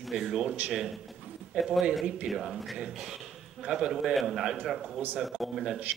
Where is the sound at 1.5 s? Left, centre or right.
Centre.